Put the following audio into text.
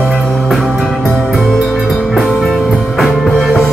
(no speech)